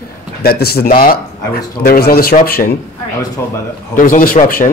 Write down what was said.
That this is not, there was no disruption. I was told by the There was no disruption.